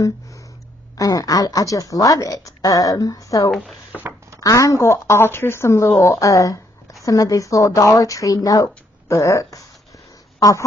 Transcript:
And I just love it. So I'm going to alter some of these little Dollar Tree notebooks. I'll